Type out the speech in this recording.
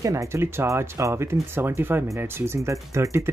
Can actually charge within 75 minutes using the 33